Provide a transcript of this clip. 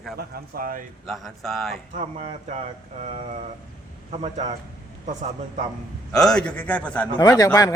ครับ ละหารทราย ละหารทราย ถ้ามาจากปราสาทเมืองต่ำ เอออยู่ใกล้ๆปราสาทเมือง มาจากบ้าน